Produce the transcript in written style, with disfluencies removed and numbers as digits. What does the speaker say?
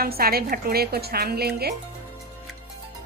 हम सारे भटूरे को छान लेंगे।